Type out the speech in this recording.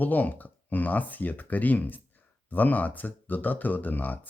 Головоломка. У нас є така рівність. 12 додати 11.